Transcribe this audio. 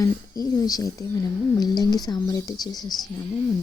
ఈరోజు అయితే మనము ముల్లంగి సాంబార్ అయితే చేసేస్తున్నాము.